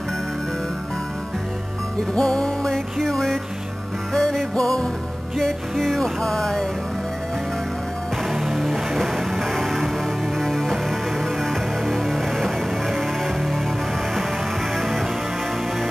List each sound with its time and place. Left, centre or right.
2.1 s music: centre
8.4 s music: centre
14.8 s music: centre